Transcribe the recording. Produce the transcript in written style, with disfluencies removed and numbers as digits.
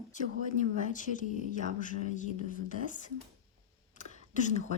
Сьогодні ввечері я вже їду з Одеси. Дуже не хочу.